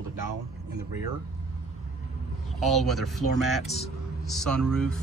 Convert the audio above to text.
It down in the rear. All-weather floor mats, sunroof.